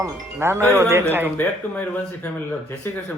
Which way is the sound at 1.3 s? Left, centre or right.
Centre.